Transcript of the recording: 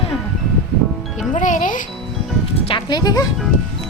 กินบ่ได้เด้ จัดเลยเด้อ